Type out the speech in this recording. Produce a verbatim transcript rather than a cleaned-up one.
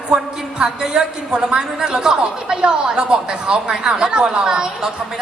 ควรกินผักเยอะๆกินผลไม้ด้วยนั่นเราก็บอก กินของที่มีประโยชน์ เราบอกแต่เขาไงอ้าวแล้วตัวเราอะ แล้วเราทำไหม เราทำไม่